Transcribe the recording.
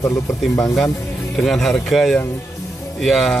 Perlu pertimbangkan dengan harga yang ya.